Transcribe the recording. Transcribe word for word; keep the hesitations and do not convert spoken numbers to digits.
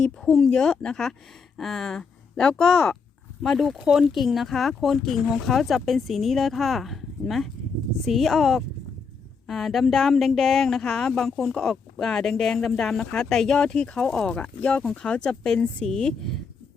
พุ่มเยอะนะคะอ่าแล้วก็มาดูโคนกิ่งนะคะ โคนกิ่งของเขาจะเป็นสีนี้เลยค่ะ เห็นไหมสีออก อ่าดำๆแดงๆนะคะ บางคนก็ออกอ่าแดงๆดำๆนะคะ แต่ยอดที่เขาออกอ่ะยอดของเขาจะเป็นสี